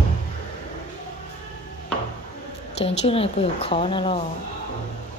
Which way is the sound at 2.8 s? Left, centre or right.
Centre.